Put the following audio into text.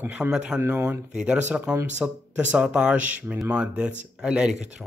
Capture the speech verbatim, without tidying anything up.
محمد حنون في درس رقم تسعة عشر من مادة الإلكترون.